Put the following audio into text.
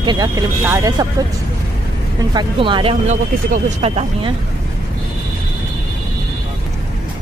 अकेले अकेले बता रहे हैं सब कुछ। इनफैक्ट घुमा रहे हैं हम लोग को, किसी को कुछ पता नहीं है।